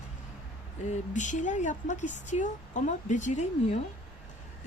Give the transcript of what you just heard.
Bir şeyler yapmak istiyor ama beceremiyor.